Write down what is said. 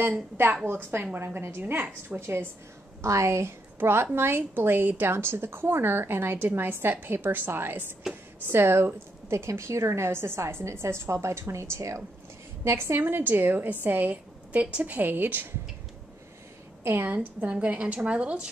Then that will explain what I'm going to do next, which is I brought my blade down to the corner and I did my set paper size. So the computer knows the size, and it says 12 by 22. Next thing I'm going to do is say fit to page, and then I'm going to enter my little